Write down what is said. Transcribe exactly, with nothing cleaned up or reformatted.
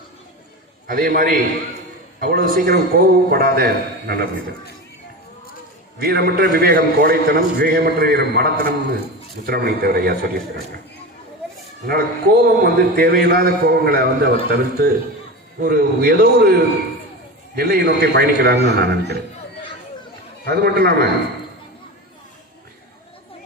அதே மாதிரி அவ்வளவு சீக்கிரம் கோபம் படாத நல்ல மனிதர். வீரமற்ற விவேகம் கோழைத்தனம், விவேகமற்ற வீரம் மடத்தனம்னு முத்துராமலிங்க தேவர் ஐயா சொல்லியிருக்கிறாங்க. அதனால கோபம் வந்து தேவையில்லாத கோபங்களை வந்து அவர் தவிர்த்து ஒரு ஏதோ ஒரு எல்லையை நோக்கி பயணிக்கிறாங்கன்னு நான் நினைக்கிறேன். அது மட்டும் இல்லாமல்.